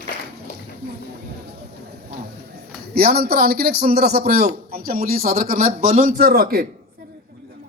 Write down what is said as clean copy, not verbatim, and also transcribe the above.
यानंतर आणखीन एक सुंदर असा प्रयोग आमच्या मुली सादर करणार आहेत, बलूनचं रॉकेट.